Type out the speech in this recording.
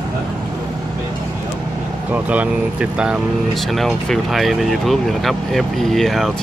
ก็กำลังติดตาม Channel ฟิลไทยใน YouTube อยู่นะครับ FELT.